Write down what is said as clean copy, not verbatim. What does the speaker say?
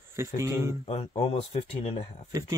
15, almost 15 and a half.